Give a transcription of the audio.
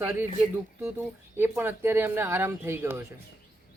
શરીર જે દુખતું હતું એ પણ અત્યારે એમને આરામ થઈ ગયો છે.